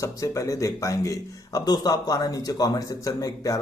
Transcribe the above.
सबसे पहले देख पाएंगे। अब दोस्तों आपको आना नीचे कमेंट सेक्शन में एक प्यारा।